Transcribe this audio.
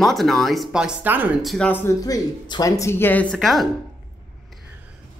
Modernised by Stannah in 2003, 20 years ago.